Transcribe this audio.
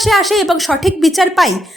আসে এবং সঠিক বিচার পায়।